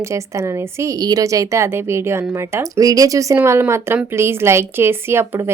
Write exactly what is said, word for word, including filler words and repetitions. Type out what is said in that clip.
చేస్తాననేసి. ఈ రోజు అయితే అదే వీడియో అనమాట. వీడియో చూసిన వాళ్ళు మాత్రం ప్లీజ్ లైక్ చేసి అప్పుడు.